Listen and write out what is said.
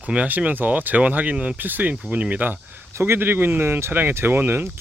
구매하시면서 제원 확인은 필수인 부분입니다. 소개드리고 있는 차량의 제원은